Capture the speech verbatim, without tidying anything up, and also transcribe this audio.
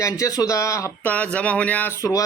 त्यांचे सुद्धा हप्ता जमा होण्यास सुरुवात.